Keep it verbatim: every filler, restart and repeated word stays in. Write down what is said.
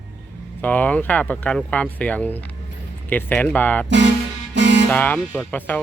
สองค่าประกันความเสี่ยง เจ็ดแสนบาท สามตรวจปัสสาวะ